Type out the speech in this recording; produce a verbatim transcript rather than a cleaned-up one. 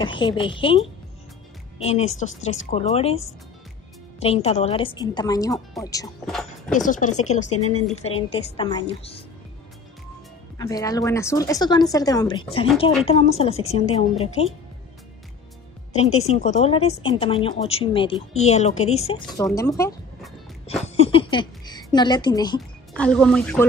G B G en estos tres colores, treinta dólares en tamaño ocho. Estos parece que los tienen en diferentes tamaños. A ver, algo en azul. Estos van a ser de hombre. ¿Saben que ahorita vamos a la sección de hombre, ok? treinta y cinco dólares en tamaño ocho y medio. Y a lo que dice, son de mujer. No le atiné. Algo muy colorido.